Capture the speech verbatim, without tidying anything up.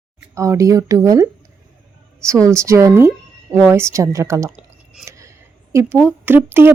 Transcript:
Audio twelve, Soul's Journey, voice Chandrakala. இப்போது திருப்தியை.